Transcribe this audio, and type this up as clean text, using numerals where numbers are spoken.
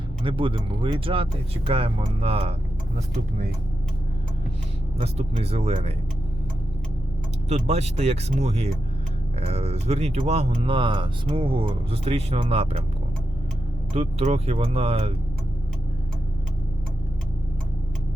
Не будемо виїжджати, чекаємо на наступний зелений. Тут бачите, як смуги. Зверніть увагу на смугу зустрічного напрямку. Тут трохи вона.